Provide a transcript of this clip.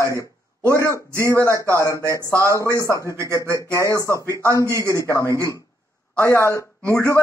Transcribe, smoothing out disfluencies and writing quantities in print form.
കാര്യം, ഒരു ജീവനക്കാരന്റെ salary certificate KSFE അംഗീകരിക്കണമെങ്കിൽ അയാൾ മുഴുവൻ